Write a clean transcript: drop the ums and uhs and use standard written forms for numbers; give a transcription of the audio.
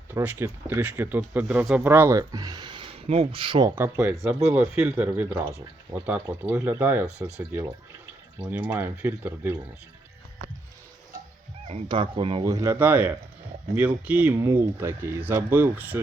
Трошки трішки тут підрозібрали. Ну що, капець, забило фільтр відразу. Отак от виглядає все це діло. Винімаємо фільтр, дивимося. Так воно виглядає. Мілкий мул такий, забив всю.